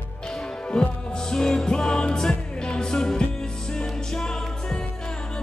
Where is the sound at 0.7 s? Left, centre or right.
Centre.